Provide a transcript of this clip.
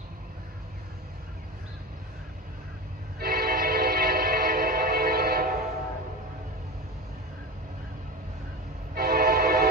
(no speech)